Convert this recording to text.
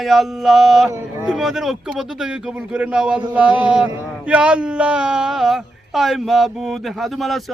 আল্লাহ, তুমি আমাদের ঐক্যবদ্ধতাকে কবুল করে নাও আল্লাহ। ইয়া আল্লাহ, আয় মাবুদ, আদম আলাইহিস।